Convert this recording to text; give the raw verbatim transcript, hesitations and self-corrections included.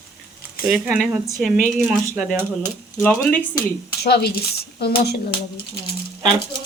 তো এখানে হচ্ছে ম্যাগি মশলা দেওয়া হলো। লবণ দেখছিলি? সবই দিচ্ছি, ওই মশলা লাগে। তার।